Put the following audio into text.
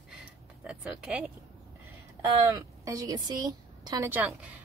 But that's okay. As you can see, ton of junk.